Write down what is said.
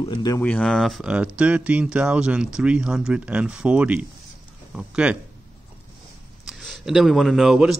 And then we have 13,340. Okay. And then we want to know what is